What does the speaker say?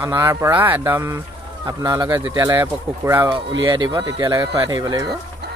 অনাৰ পৰা একদম আপোনালোকে যেতিয়ালৈকে কুকুৰা উলিয়াই দিব তেতিয়ালৈকে খুৱাই থাকিব লাগিব।